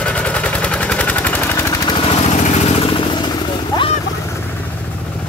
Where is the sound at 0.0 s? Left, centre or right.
Left.